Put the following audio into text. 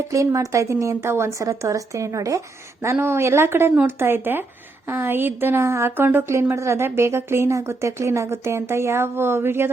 Clean ಮಾಡ್ತಾ ಇದ್ದೀನಿ ಅಂತ ಒಂದ್ಸಲ ತೋರಿಸ್ತೀನಿ ನೋಡಿ. ನಾನು ಎಲ್ಲ ಕಡೆ ನೋಡ್ತಾ ಇದ್ದೆ, ಇದನ್ನು ಹಾಕೊಂಡು ಕ್ಲೀನ್ ಮಾಡಿದ್ರೆ ಅದೇ ಬೇಗ ಕ್ಲೀನ್ ಆಗುತ್ತೆ, ಕ್ಲೀನ್ ಆಗುತ್ತೆ ಅಂತ. ಯಾವ ವಿಡಿಯೋದಲ್ಲಿ.